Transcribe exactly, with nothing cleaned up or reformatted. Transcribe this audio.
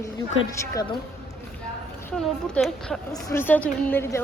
Yukarı çıkalım. Sonra burada fırsat ürünleri de.